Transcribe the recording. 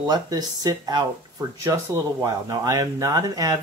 Let this sit out for just a little while. Now, I am not an